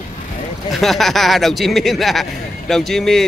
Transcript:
Đồng chí Min à, đồng chí Min.